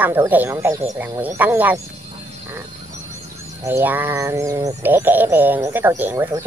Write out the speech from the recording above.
Ông Thủ Thiêm, ông tên thiệt là Nguyễn Tấn Nhân. Thì để kể về những cái câu chuyện của Thủ